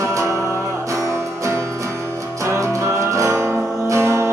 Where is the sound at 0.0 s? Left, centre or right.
Right.